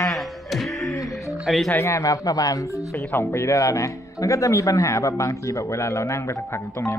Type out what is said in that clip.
อันนี้ใช้งานมาประมาณปี2 ปีได้แล้วนะ มันก็จะมีปัญหาแบบบางทีแบบเวลาเรานั่งไปสักพักตรงนี้